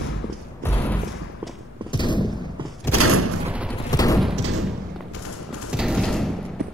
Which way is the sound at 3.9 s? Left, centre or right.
Centre.